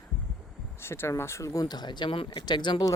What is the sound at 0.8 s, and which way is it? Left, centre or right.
Speech, left.